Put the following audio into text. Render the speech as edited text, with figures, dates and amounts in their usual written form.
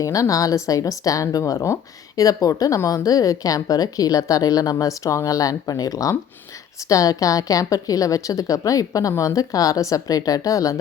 4 சைடும் ஸ்டாண்டும் வரும். இதை போட்டு நம்ம வந்து கேம்பரை கீழே தரையில் நம்ம ஸ்ட்ராங்காக லேண்ட் பண்ணிடலாம். கேம்பர் கீழே வச்சதுக்கப்புறம் இப்போ நம்ம வந்து காரை செப்பரேட் ஆகிட்டு அதில் வந்து.